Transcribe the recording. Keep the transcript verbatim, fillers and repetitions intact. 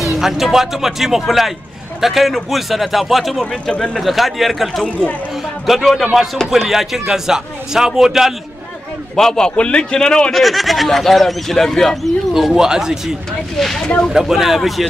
Anti Fatima Tima Fulai ta kai ni gun Sanata Fatima Binta Bello, jakadiyar Kaltungo. Gado da masun yaƙin gansa sabo dal. Babu kullinki na nawa ne? Allah ƙara miki lafiya, tsohuwa arziki. Rabbana ya miki.